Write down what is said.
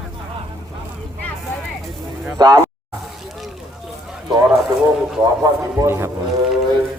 สาม สราชวงศ์สอพรพิมล นี่ครับผม